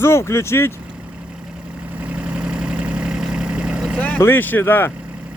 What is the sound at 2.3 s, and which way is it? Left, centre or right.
Vehicle, centre.